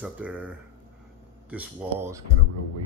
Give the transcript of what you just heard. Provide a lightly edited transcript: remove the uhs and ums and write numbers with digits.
Up there, this wall is kind of real weak.